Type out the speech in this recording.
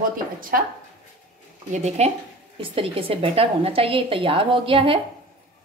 बहुत ही अच्छा, ये देखें इस तरीके से बैटर होना चाहिए, तैयार हो गया है।